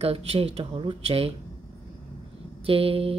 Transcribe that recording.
Cỡ chê cho họ lúc chế. Chế.